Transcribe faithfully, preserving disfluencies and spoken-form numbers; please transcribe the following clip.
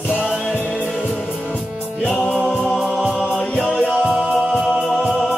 Zwei. Ja, ja, ja.